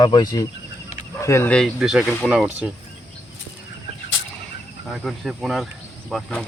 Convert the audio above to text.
পাইছি, ফেল দেই 200 পোনা উঠছে। এখন সে পোনার বাসনা।